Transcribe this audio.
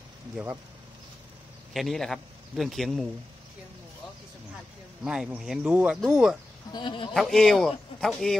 เดี๋ยวครับ แค่นี้แหละครับ เรื่องเขียงหมู เคียงหมูอ๋อกินสัมผัสเคียงหมู ไม่ผมเห็นดูอ่ะดูอ่ะ เท่าเอวอะเท่าเอว